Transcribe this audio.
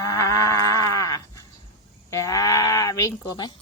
บิงกลัวไหม